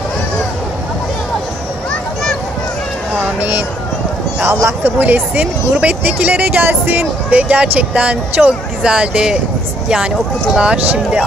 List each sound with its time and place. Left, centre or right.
3.3 s speech: right
4.5 s speech: right
4.9 s speech: right
10.5 s speech: centre